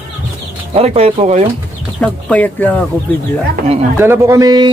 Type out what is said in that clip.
Ah, nagpayat po kayo? Nagpayat lang ako bigla. Dala po kami.